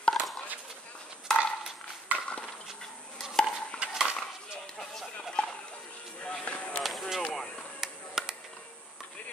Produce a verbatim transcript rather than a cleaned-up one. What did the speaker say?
Uh, three oh one.